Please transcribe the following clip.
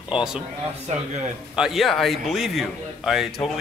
Awesome. Oh, so good. Yeah, I believe you. I totally.